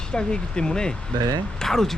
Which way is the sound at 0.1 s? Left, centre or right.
Centre.